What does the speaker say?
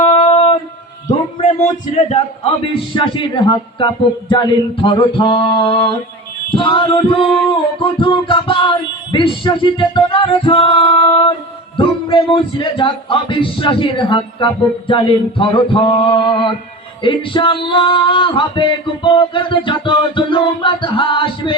দুমড়ে মুচড়ে যাক অবিশ্বাসীর হাত, কাপুক জালিম থর থর। ঝড় উঠুক উঠুক আবার বিশ্বাসী চেতনার ঝড়, দুমড়ে মুচড়ে যাক অবিশ্বাসীর হাত, কাপুক জালিম থর থর। ইনশাআল্লাহ হবে কুপোকাত যত জুলুমাত হাসবে।